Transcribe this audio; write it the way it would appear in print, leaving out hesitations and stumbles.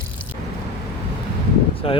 자,